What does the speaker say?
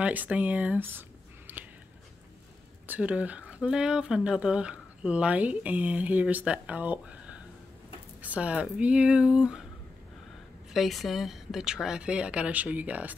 Nightstands to the left, another light, and here's the outside view facing the traffic. I gotta show you guys.